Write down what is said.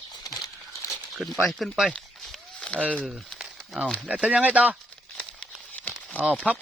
ขึ้นไปขึ้นไป เออ เอาแล้วทำยังไงต่อ เอาพับ